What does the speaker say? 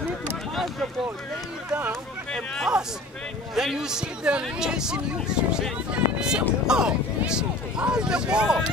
Need to pass the ball, lay it down and pass. Then you see them chasing you. Simple. Pass the ball.